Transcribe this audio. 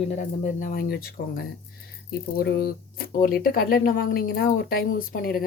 அந்த மாதிரி இருந்தால் வாங்கி வச்சுக்கோங்க. இப்போ ஒரு லிட்டர் கடலை எண்ணெய் வாங்கினீங்கன்னா ஒரு டைம் யூஸ் பண்ணிவிடுங்க.